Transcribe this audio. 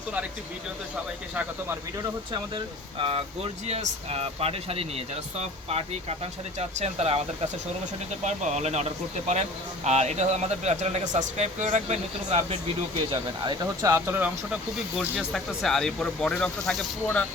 নতুন আরেকটি ভিডিওতে সবাইকে স্বাগতম। আর ভিডিওটা হচ্ছে আমাদের গর্জিয়াস পার্টি শাড়ি নিয়ে। যারা সফট পার্টি কাতান শাড়ি চাচ্ছেন তারা আমাদের কাছে শোরুমে এসে নিতে পারেন বা অনলাইনে অর্ডার করতে পারেন। আর এটা আমাদের চ্যানেলটাকে সাবস্ক্রাইব করে রাখবেন, নতুন নতুন আপডেট ভিডিও পেয়ে যাবেন। আর এটা হচ্ছে আঁচলের অংশটা খুবই গর্জিয়াস থাকতেছে, আর এরপরে বডির অংশ থাকে পুরোটা।